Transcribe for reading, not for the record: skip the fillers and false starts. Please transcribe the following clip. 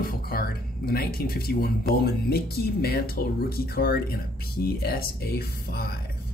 Beautiful card. The 1951 Bowman Mickey Mantle rookie card in a PSA 5.